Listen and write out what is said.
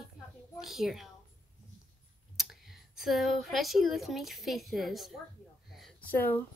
Here. So Freshylist makes faces. So.